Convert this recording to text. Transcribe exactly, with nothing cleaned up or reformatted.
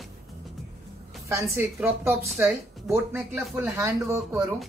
Fancy crop top style, boat நெக்ல full hand work வரும்.